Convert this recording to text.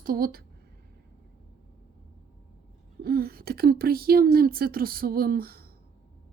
От таким приємним цитрусовим.